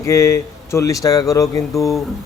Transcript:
40 টাকা করেও কিন্তু।